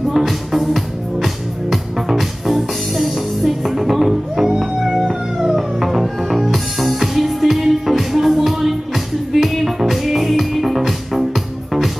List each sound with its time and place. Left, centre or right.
0.1 s music: centre